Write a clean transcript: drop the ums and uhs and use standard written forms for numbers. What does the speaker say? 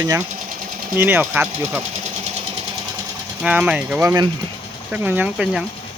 เป็นหยัง มีแนวขัดอยู่ครับ ง่าไม้ก็ว่าแม่น จักมันหยังเป็นหยัง